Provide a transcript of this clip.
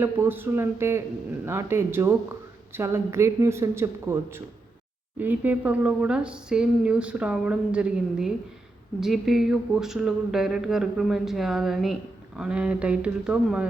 పోస్టులు అంటే not a joke, చాలా గ్రేట్ న్యూస్ అని చెప్పుకోవచ్చు. ఈ పేపర్లో కూడా సేమ్ న్యూస్ రావడం జరిగింది. జీపీయూ పోస్టులకు డైరెక్ట్గా రిక్రూట్మెంట్ చేయాలని అనే టైటిల్తో.